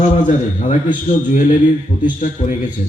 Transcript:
বাজারে রাধাকৃষ্ণ জুয়েলারির প্রতিষ্ঠা করে গেছেন।